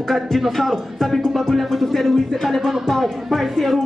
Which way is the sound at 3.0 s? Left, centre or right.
Centre.